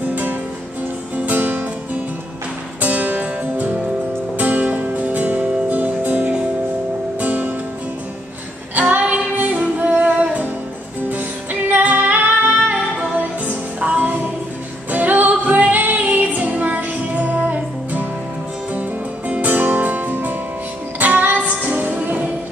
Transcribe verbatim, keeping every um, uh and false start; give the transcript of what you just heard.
I remember when I was five, little braids in my hair, and I stood.